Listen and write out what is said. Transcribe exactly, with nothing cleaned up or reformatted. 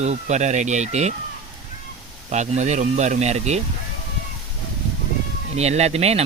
சூப்பராக ரெடி ஆகிட்டு பார்க்கும்போதே ரொம்ப அருமையாக இருக்குது. இனி எல்லாத்தையுமே நம்ம.